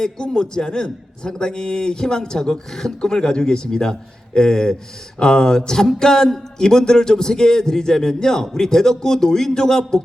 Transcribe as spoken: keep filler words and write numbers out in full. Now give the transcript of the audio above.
꿈 못지않은 상당히 희망차고 큰 꿈을 가지고 계십니다. 예, 어, 잠깐 이분들을 좀 소개해 드리자면요. 우리 대덕구 노인종합.